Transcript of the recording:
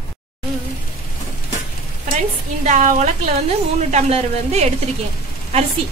Friends, இந்த உலக்கில் வந்து 3 tumbler வந்து எடுத்திருக்கேன் அரிசி.